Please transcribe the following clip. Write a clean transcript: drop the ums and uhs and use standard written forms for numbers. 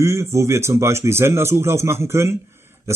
Wo wir zum Beispiel Sendersuchlauf machen können. Das